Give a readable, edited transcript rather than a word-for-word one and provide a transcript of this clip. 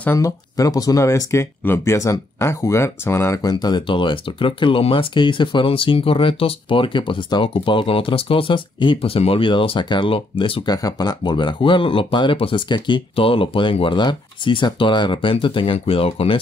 Pero pues una vez que lo empiezan a jugar se van a dar cuenta de todo esto. Creo que lo más que hice fueron 5 retos porque pues estaba ocupado con otras cosas y pues se me ha olvidado sacarlo de su caja para volver a jugarlo. Lo padre pues es que aquí todo lo pueden guardar. Si se atora de repente, tengan cuidado con eso.